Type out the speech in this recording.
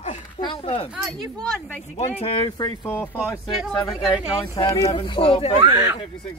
Count them. You've won, basically. 1, 2, 3, 4, 5, 6, 7, 8, 9, 10, 11, 12, 13, 14, 15, 16.